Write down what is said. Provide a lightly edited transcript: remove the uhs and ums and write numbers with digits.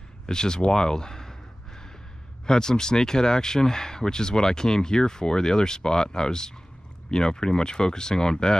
It's just wild. Had some snakehead action, which is what I came here for. The other spot, I was, you know, pretty much focusing on bass.